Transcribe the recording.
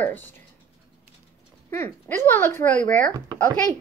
First. This one looks really rare. Okay.